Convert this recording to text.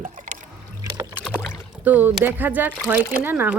তো দেখা যাক হয় কিনা, না।